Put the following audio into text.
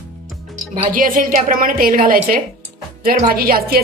भाजी असेल त्याप्रमाणे तेल घालायचे. जर भाजी जास्ती